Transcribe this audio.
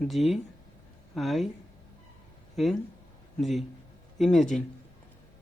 G I N G, imaging.